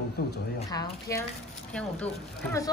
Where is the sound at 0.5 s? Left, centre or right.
Centre.